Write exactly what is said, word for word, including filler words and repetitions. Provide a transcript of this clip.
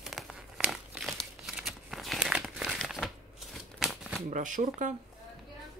Брошюрка.